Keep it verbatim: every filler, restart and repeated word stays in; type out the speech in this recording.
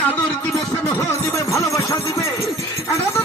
আদর দিবে, স্নেহ দিবে, ভালোবাসা দিবে। এটা তো।